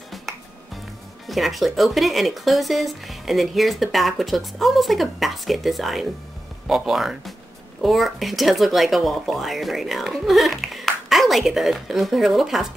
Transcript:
You can actually open it and it closes, and then here's the back, which looks almost like a basket design. Waffle iron. Or it does look like a waffle iron right now. I like it though. I'm going to put her little passport.